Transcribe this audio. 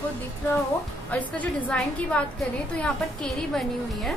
दिख रहा हो। और इसका जो डिज़ाइन की बात करें तो यहाँ पर केरी बनी हुई है।